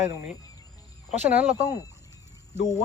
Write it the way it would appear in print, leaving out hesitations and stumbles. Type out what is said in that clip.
ตรงนี้ เพราะฉะนั้นเราต้อง ดู